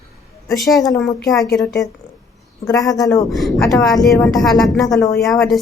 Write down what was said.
ವಿಷಯಗಳು ಮುಖ್ಯ ಆಗಿರುತ್ತೆ. ಗ್ರಹಗಳು ಅಥವಾ ಅಲ್ಲಿರುವಂತಹ ಲಗ್ನಗಳು ಯಾವ.